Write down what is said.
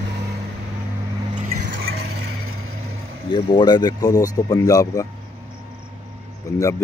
ये बोर्ड है देखो दोस्तों पंजाब का, पंजाबी।